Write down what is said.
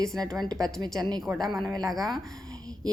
తీసినటువంటి పచ్చిమిర్చి అన్నీ కూడా మనం ఇలాగా.